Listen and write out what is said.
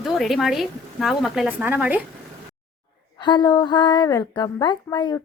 ಇದು ರೆಡಿ ಮಾಡಿ ನಾವು ಮಕ್ಕಳೆಲ್ಲ ಸ್ನಾನ ಮಾಡಿ. Hello, hi, welcome back my.